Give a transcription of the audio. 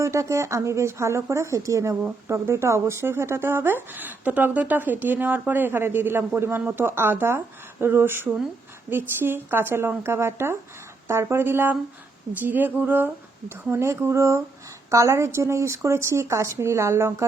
দইটাকে আমি বেশ ভালো করে ফেটিয়ে নেব। টক দইটা অবশ্যই ফেটাতে হবে। তো টক দইটা ফেটিয়ে নেওয়ার পরে এখানে দিয়ে দিলাম পরিমাণ মতো আদা, রসুন, দিচ্ছি কাঁচা লঙ্কা বাটা, তারপরে দিলাম জিরে গুঁড়ো, ধনে গুঁড়ো, কালারের জন্য ইউজ করেছি কাশ্মীরি লাল লঙ্কা।